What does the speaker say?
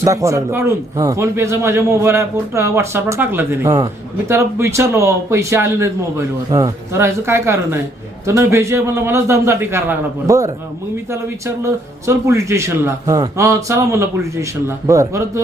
दाखवा लागलं. काढून फोन पेचा माझ्या मोबाईल ॲपवर व्हॉट्सअपला टाकला त्याने. मी त्याला विचारलं, "बाबा, पैसे आले नाहीत मोबाईलवर, तर ह्याचं काय कारण आहे?" तर नाही भेजे म्हणलं, मलाच दमदाटी करायला लागला परत. मग मी त्याला विचारलं, चल पोलीस स्टेशनला. हा, चला म्हणलं पोलीस स्टेशनला. परत.